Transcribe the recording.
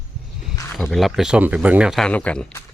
เอาไปรับไปส้มไปเบิ่งแนวทางนำกัน